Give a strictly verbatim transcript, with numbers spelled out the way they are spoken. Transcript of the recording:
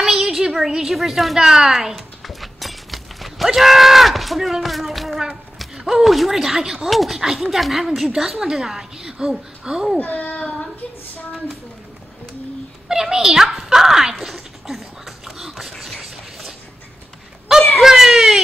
I'm a YouTuber. YouTubers don't die. Attack! Oh, you wanna die? Oh, I think that Magma Cube does want to die. Oh, oh. Uh, I'm concerned for you, buddy. What do you mean? I'm fine. Upgrade!